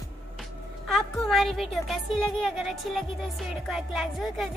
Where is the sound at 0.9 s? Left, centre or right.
Centre.